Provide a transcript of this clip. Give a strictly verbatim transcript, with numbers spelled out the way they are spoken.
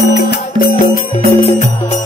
(no speech)